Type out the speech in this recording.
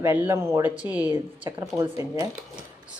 வெல்லம் உடச்சி சக்கரை பொங்கல் செஞ்சேன்.